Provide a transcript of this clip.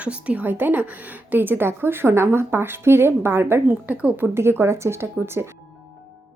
অস্বস্তি হয়, তাই না? তো এই যে দেখো সোনামা পাশ ফিরে বারবার মুখটাকে ওপর দিকে করার চেষ্টা করছে।